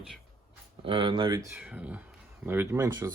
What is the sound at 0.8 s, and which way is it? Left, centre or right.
Speech, right.